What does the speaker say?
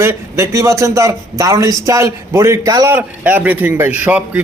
দেখতেই পাচ্ছেন তার দারুণ স্টাইল, বডির কালার, এভরিথিং ভাই সব।